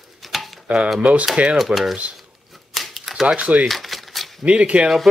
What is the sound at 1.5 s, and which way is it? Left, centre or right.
Speech, centre.